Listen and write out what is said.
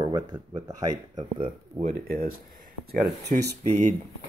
What the height of the wood is. It's got a two-speed.